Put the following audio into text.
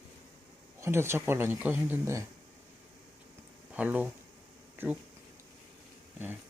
혼자서 잡고 하려니까 힘든데 발로 쭉, 예.